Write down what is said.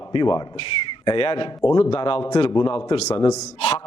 Rabbi vardır. Eğer onu daraltır, bunaltırsanız hak